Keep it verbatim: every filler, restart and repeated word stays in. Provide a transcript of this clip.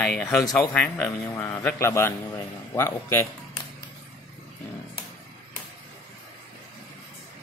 Này hơn sáu tháng rồi nhưng mà rất là bền, như vậy là quá ok.